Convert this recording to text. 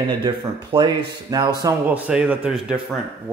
In a different place. Now, some will say that there's different